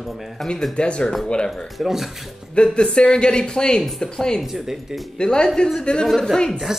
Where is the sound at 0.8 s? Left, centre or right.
Left.